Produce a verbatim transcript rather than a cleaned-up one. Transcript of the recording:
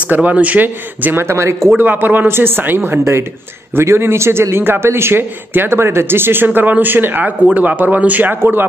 કરવાનું છે, જેમાં તમારે કોડ વાપરવાનો છે સાઇમ હંડ્રેડ. વિડીયોની નીચે જે લિંક આપેલી છે ત્યાં તમારે રજિસ્ટ્રેશન કરવાનું છે અને આ કોડ વાપરવાનું છે. આ કોડ.